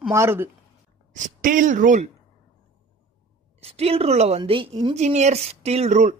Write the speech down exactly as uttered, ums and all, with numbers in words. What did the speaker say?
மாறுது. Steel rule steel ரூலை வந்து engineer steel rule.